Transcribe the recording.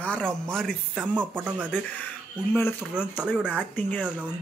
வேற மாதிரி செம்ம படங்க அது. உண்மையில சொல்கிறேன், தலையோட ஆக்டிங்கே அதில் வந்து.